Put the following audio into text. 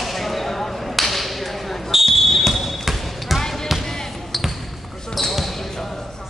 Brian, get it in.